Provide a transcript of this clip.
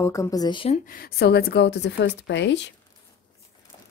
Composition. So let's go to the first page.